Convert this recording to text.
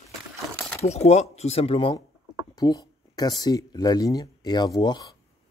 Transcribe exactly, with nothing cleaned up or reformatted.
Pourquoi? Tout simplement pour casser la ligne et avoir